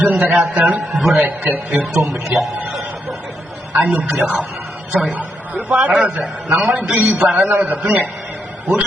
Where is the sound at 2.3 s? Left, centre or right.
Right.